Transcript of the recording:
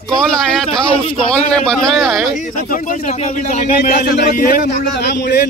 Call आया था, उस कॉल ने बताया है। जागा मिळाली नाहीये, त्यामुळे.